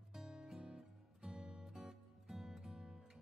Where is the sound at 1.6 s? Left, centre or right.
Centre.